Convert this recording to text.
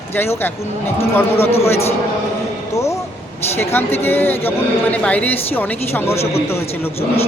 যাই হোক, এখন একটু কর্মরত হয়েছি। তো সেখান থেকে যখন মানে বাইরে এসেছি, অনেকই সংঘর্ষ করতে হয়েছে লোকজনের।